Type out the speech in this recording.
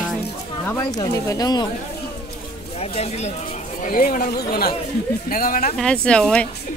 ओरैबो दङ हाजोआवहाय।